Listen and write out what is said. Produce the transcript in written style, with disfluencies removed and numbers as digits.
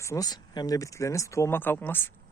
Hem de bitkileriniz tohuma kalkmaz.